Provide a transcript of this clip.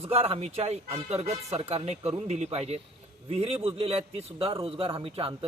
रोजगार हमीच्या अंतर्गत सरकारने करून दिली पाहिजेत. विहिरी बुजलेल्या आहेत, ती सुद्धा रोजगार हमीच्या अंतर्गत.